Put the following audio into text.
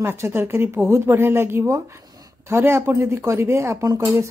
ମାଛ ତରକାରୀ ବହୁତ ବଢ଼ିଆ ଲାଗିବ। ଥରେ ଆପଣ ଯଦି କରିବେ, ଆପଣ କହିବେ।